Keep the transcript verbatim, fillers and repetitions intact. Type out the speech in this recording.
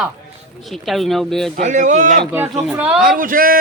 સિત્તાવીસ નવ બે હજાર પચીસ, લાઈવ ભાવ ચણા. સારું છે.